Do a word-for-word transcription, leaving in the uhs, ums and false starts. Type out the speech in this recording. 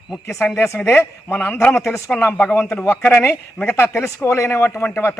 ముఖ్య సందేశం ఇదే. మన అందరము తెలుసుకున్నాం భగవంతుడు ఒక్కరని. మిగతా తెలుసుకోలేనిటువంటి.